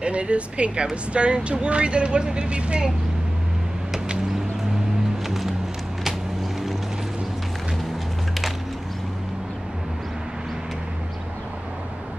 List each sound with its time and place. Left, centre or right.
0.0 s speech: right
5.2 s music: centre